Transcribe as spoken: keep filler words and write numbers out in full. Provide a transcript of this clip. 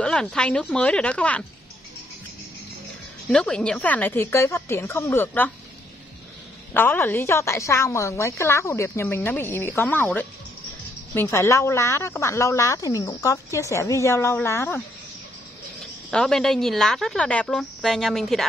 Là thay nước mới rồi đó các bạn. Nước bị nhiễm phèn này thì cây phát triển không được đâu. Đó là lý do tại sao mà mấy cái lá hồ điệp nhà mình nó bị bị có màu đấy. Mình phải lau lá đó các bạn, lau lá thì mình cũng có chia sẻ video lau lá rồi. Đó, bên đây nhìn lá rất là đẹp luôn. Về nhà mình thì đã